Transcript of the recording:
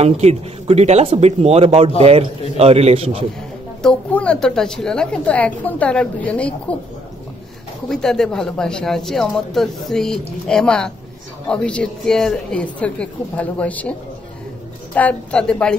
Kid. Could you tell us a bit more about their relationship? তখন এতটা ছিল না, কিন্তু এখন তারা দুজনেই খুবই তাদের ভালোবাসা আছে। অমর্ত্যর স্ত্রী এমা অভিজিৎকে আর এস্থারকে খুব ভালোবাসে। তাদের বাড়ি।